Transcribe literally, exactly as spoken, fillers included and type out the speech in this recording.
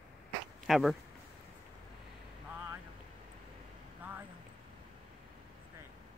Have her. Lie down. Lie down. Stay.